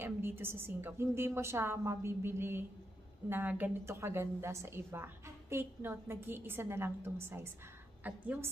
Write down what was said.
Dito sa Singapore. Hindi mo siya mabibili na ganito kaganda sa iba. Take note, nag-iisa na lang tong size. At yung